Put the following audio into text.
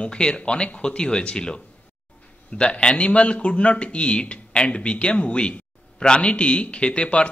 মুখের অনেক ক্ষতি হয়েছিল। The animal could not eat and became weak. প্রাণীটি খেতে।